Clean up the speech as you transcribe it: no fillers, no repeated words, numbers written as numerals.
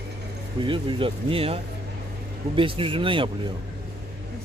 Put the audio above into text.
Bu 100, bu 160. Niye ya? Bu besni üzümden yapılıyor.